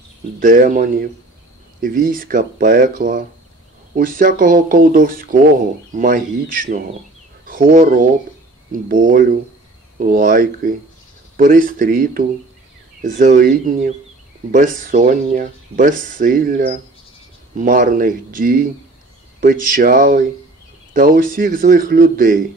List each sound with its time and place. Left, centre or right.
0.4 s speech: right